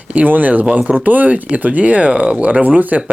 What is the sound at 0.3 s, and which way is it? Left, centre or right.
Speech, right.